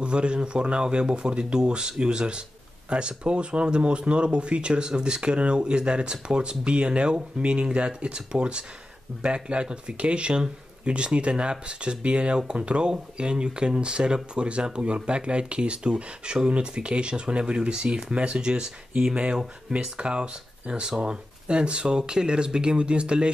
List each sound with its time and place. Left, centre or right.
0.0 s speech: right